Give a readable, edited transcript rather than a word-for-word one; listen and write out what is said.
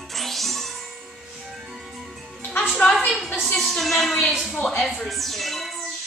Actually, I think the system memory is for everything.